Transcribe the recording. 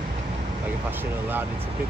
Like if I should have allowed it to pick.